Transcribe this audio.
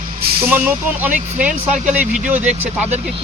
তোমার নতুন অনেক ফ্রেন্ড সার্কেল এই ভিডিও দেখছে, তাদেরকে কি